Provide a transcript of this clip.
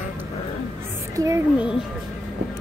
Scared me.